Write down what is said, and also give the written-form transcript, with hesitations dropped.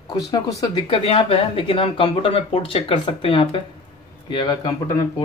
कुछ ना कुछ तो दिक्कत यहाँ पे है, लेकिन हम कंप्यूटर में पोर्ट चेक कर सकते हैं यहाँ पे कि अगर कंप्यूटर में पोर्ट।